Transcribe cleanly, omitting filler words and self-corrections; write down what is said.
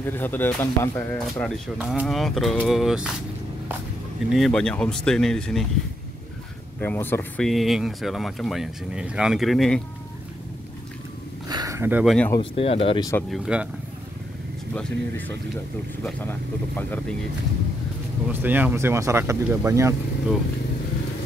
Jadi satu deretan pantai tradisional, terus ini banyak homestay nih di sini. Ada yang mau surfing segala macam banyak di sini. Kanan kiri nih ada banyak homestay, ada resort juga. Sebelah sini resort juga tuh, sebelah sana tutup pagar tinggi. Homestaynya homestay masyarakat juga banyak tuh.